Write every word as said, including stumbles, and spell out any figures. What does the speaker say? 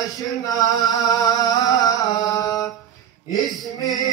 Başına. İsmi.